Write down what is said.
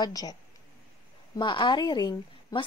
Budget. Maaari ring mas